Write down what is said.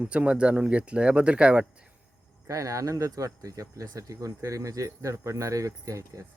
तुमचं मत जाणून घेतलं, याबद्दल काय वाटतं? काय नाही, आनंदच वाटतोय की आपल्यासाठी कोणतरी म्हणजे धडपडणारे व्यक्ती आहेत ते.